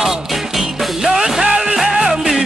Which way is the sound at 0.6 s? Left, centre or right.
Centre.